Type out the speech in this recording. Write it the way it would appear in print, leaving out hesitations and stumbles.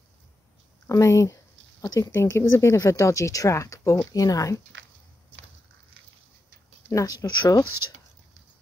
I mean, I did think it was a bit of a dodgy track, but you know, National Trust.